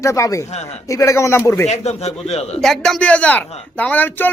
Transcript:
পাবে। হ্যাঁ। এই পেয়ারটা কেমন দাম পড়বে? একদম থাকবো 2000। একদম 2000। হ্যাঁ। দাম আমি চল।